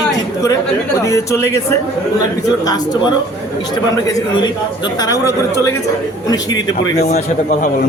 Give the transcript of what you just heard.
জিদ করে ওদিকে চলে গেছে, ওনার পিছনে কাস্টমারও স্টেপ আমরা গেছি, কিন্তু উনি যত তাড়াহুড়া করে চলে গেছে, উনি সিঁড়িতে পড়ে গেছে। ওনার সাথে কথা বলেন।